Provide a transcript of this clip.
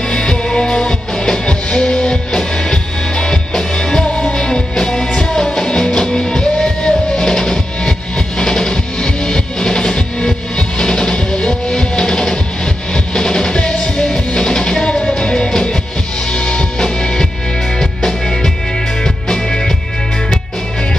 Forever. Nothing will tell you will be together. Eventually you gotta be.